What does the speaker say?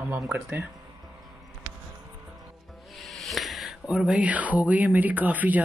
वाम करते हैं। और भाई हो गई है मेरी काफ़ी ज़्यादा।